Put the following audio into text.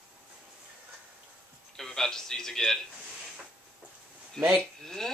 I'm about to sneeze again. Make.